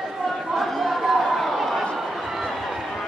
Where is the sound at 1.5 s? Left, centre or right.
Centre.